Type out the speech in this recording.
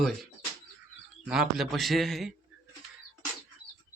होय ना, आपल्या पाशी आहे.